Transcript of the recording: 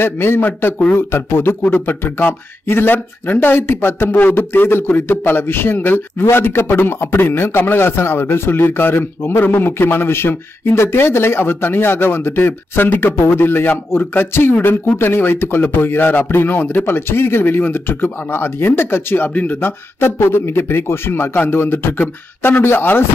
மேல்மட்ட குழு தற்போது கூடப்பட்டிருக்காம். இதுல 2019 தேர்தல் குறித்து பல விஷயங்கள் விவாதிக்கப்படும் அப்படின்னு கமலஹாசன் அவர்கள் சொல்லியிருக்காரு. ரொம்ப ரொம்ப முக்கியமான விஷயம். இந்த தேர்தலை அவர் தனியாக வந்துட்டு சந்திக்க போவதில்லையாம், ஒரு கட்சியுடன் கூட்டணி வைத்துக் கொள்ள போகிறார் அப்படின்னு வந்துட்டு பல செய்திகள் வெளிவந்துட்டு இருக்கு. ஆனா அது எந்த கட்சி அப்படின்றது தான் தற்போது மிகப்பெரிய கொஸ்டின் மார்க்கா வந்துட்டு இருக்கு. தன்னுடைய அரசு